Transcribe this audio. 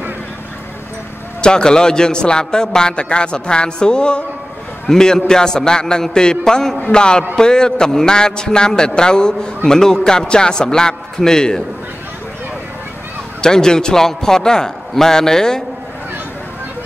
ចុះក៏លើយើងស្លាប់ទៅបានតកើតស្ថានសួគ៌ មានផ្ទះសំណាក់នឹងទីពឹង ដល់ពេលកំណើតឆ្នាំដែលត្រូវមនុស្សកាប់ចាក់សម្លាប់គ្នា ចឹងយើងឆ្លងផុតណា មែនទេ?